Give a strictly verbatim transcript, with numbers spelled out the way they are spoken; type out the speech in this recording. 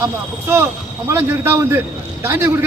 Books అమ్మడం జరుగుతూ ఉంది. దాన్ని కూడా.